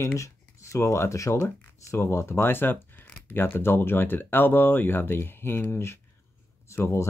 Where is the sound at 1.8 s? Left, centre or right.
Left.